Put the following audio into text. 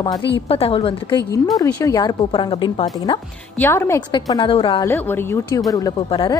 மாதிரி இப்போ தகவல் வந்திருக்கு. இன்னொரு விஷயம் யார் போகிறாங்க அப்படின்னு பார்த்தீங்கன்னா, யாருமே எக்ஸ்பெக்ட் பண்ணாத ஒரு ஆள், ஒரு யூடியூபர் உள்ள போறாரு.